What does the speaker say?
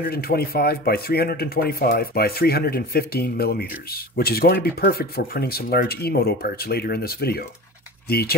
325 by 325 by 315 millimeters, which is going to be perfect for printing some large eMoto parts later in this video. The